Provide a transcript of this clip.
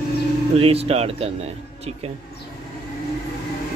Restart करना है, ठीक है।